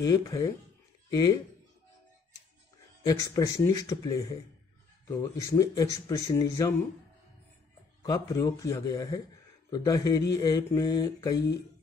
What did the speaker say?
App है ये expressionist play है, तो इसमें एक्सप्रेशनिज्म का प्रयोग किया गया है। तो the hairy app में कई